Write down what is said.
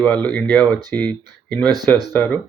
వాళ్ళు ఇండియా వచ్చి ఇన్వెస్ట్ చేస్తారు.